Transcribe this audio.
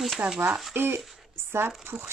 Faut savoir. Et ça pour